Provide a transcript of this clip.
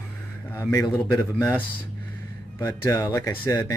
Made a little bit of a mess, but like I said, man,